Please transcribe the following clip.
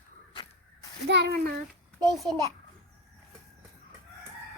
ഇതാര് മണ്ണാ? ദേശിന്റെ.